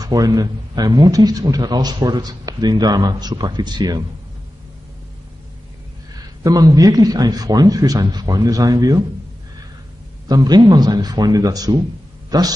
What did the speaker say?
Freunde ermutigt und herausfordert, den Dharma zu praktizieren. Wenn man wirklich ein Freund für seine Freunde sein will, dann bringt man seine Freunde dazu, das